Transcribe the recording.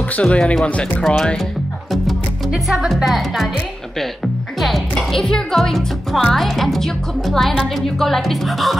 Cooks are the only ones that cry. Let's have a bet, Daddy. A bet. Okay, if you're going to cry and you complain and then you go like this,